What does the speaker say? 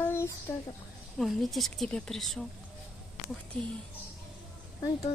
Вон, видишь, к тебе пришел. Ух ты. Он тут.